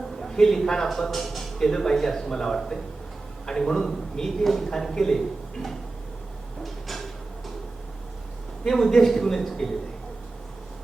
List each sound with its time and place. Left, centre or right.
0.2 s a man's voice: centre
6.6 s a sound: centre
8.6 s a man's voice: centre